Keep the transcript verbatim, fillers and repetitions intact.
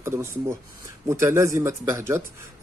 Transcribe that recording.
نقدروا نسموه متلازمة بهجت.